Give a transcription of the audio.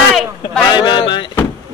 Bye bye bye.